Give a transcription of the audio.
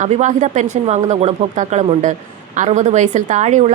അവിവാഹിത pension വാങ്ങുന്ന ഗുണഭോക്താക്കളുമുണ്ട്. 60 വയസ്സിൽ താഴെയുള്ള